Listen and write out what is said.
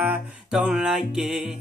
I don't like it.